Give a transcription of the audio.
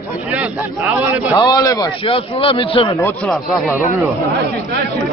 დავალება შეასრულა, მიცემენ 20 ლარს ახლა რომ მივა.